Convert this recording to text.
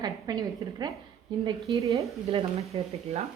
Cut பண்ணி வச்சுருக்கிற இந்த கீரையை இதில் நம்ம சேர்த்துக்கலாம்.